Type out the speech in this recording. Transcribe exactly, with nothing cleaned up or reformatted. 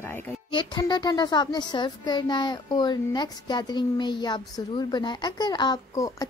आएगा। ये ठंडा ठंडा सा आपने सर्व करना है और नेक्स्ट गैदरिंग में ये आप ज़रूर बनाएं। अगर आपको।